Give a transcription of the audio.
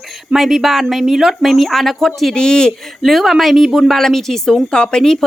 ไม่มีบ้าน ไม่มีรถ ไม่มีอนาคตที่ดี หรือว่าไม่มีบุญบารมีที่สูง ต่อไปนี้